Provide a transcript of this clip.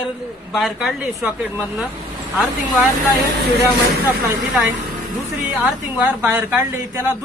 बाहेर काढली सॉकेट मधनं. अर्थिंग वायरला एक शिड्यामध्ये सप्लाय दिलाय. दुसरी अर्थिंग वायर बाहेर काढली, त्याला.